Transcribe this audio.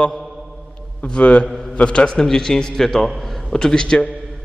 We wczesnym dzieciństwie to oczywiście